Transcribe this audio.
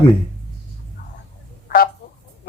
นี่ ครับ